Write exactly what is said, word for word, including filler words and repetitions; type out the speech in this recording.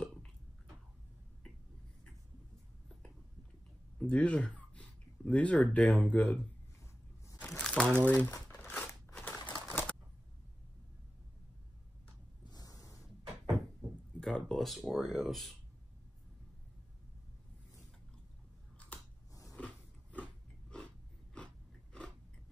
These are, these are damn good. Finally, God bless Oreos.